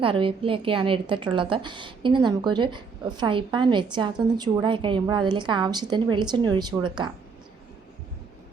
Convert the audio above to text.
കറിവേപ്പിലയൊക്കെയാണ് എടുത്തിട്ടുള്ളത്. ഇനി നമുക്കൊരു ഫ്രൈ പാൻ വെച്ച് അതൊന്ന് ചൂടായി കഴിയുമ്പോൾ അതിലേക്ക് ആവശ്യത്തിന് വെളിച്ചെണ്ണ ഒഴിച്ചു കൊടുക്കാം.